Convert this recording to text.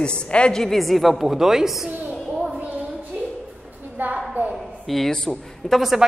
É divisível por 2? Sim, o 20 que dá 10. Isso. Então você vai